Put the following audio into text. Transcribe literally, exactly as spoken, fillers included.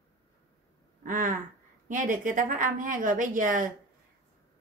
À, nghe được người ta phát âm ha. Rồi bây giờ.